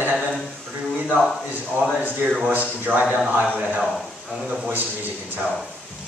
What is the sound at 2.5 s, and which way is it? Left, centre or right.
Speech, right.